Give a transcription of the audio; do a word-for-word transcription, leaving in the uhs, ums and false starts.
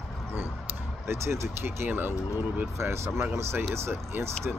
Mm, they tend to kick in a little bit faster. I'm not gonna say it's an instant.